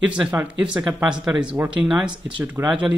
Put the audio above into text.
If the capacitor is working nice, it should gradually